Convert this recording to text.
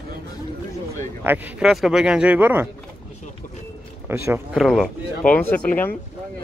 Aka, краска bo'lgan joyi bormi? O'sha крыло. Polni sepilganmi?